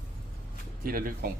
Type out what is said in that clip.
ที่ระลึกของ